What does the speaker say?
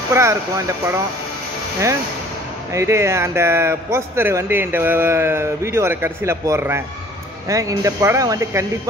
சூப்பராக இருக்கும் இந்த படம். இது அந்த போஸ்டரை வந்து இந்த வீடியோவோட கடைசியில் போடுறேன். இந்த படம் வந்து கண்டிப்பாக.